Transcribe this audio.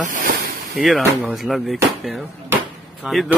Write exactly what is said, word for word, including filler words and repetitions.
ये रहा घोंसला, देख सकते हैं आप। ये दो।